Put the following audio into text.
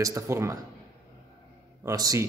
De esta forma. Así.